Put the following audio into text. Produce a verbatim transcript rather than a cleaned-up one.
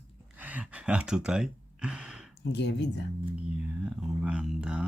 A tutaj? G widzę. G, Uganda.